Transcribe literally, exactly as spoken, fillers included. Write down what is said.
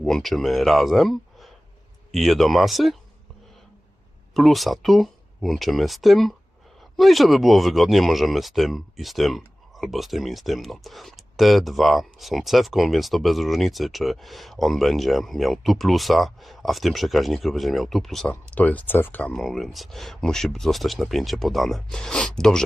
Łączymy razem i je do masy. Plusa tu łączymy z tym. No i żeby było wygodniej, możemy z tym i z tym, albo z tym i z tym. No. Te dwa są cewką, więc to bez różnicy, czy on będzie miał tu plusa, a w tym przekaźniku będzie miał tu plusa. To jest cewka, no więc musi zostać napięcie podane. Dobrze.